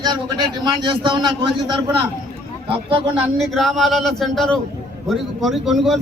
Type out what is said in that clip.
గారు ఒకటే డిమాండ్ చేస్తా ఉన్నా కోచి తరఫున, తప్పకుండా అన్ని గ్రామాలలో సెంటరు వరి కొనుగోలు.